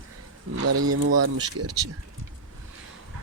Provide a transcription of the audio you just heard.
Bunların yemi varmış gerçi.